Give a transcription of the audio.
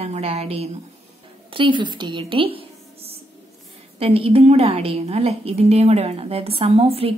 കൂടെ ആഡ് ചെയ്യുന്നു. 350 കിട്ടി. Then ഇതും കൂടെ ആഡ് ചെയ്യണം അല്ലേ, ഇതിന്റെയും കൂടെ വേണം. അതായത് സം ഓഫ്.